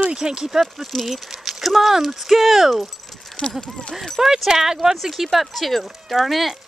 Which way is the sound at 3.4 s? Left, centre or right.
Left.